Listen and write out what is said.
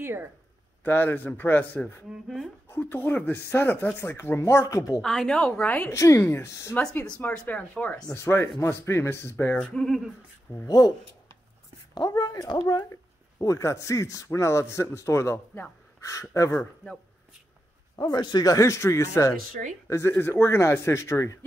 Here. That is impressive. Who thought of this setup? That's like remarkable. I know, right? Genius. It must be the smartest bear in the forest. That's right. It must be, Mrs. Bear. Whoa. All right, all right. Oh, it got seats. We're not allowed to sit in the store, though. No. Ever. Nope. All right, so you got history, you said. History. Is it organized history?